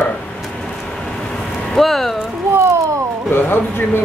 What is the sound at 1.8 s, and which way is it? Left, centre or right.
Speech, centre.